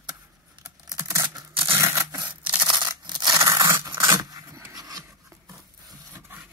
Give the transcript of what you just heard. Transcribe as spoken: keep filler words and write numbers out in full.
(no speech)